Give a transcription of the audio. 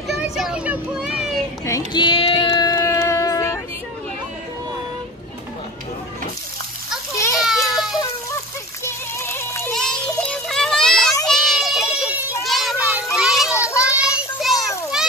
Guys, y'all can go play. Thank you. Thank you for watching. Thank you for watching. Give a like, subscribe.